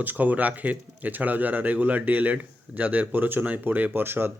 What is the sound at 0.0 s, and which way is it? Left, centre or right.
Speech, right.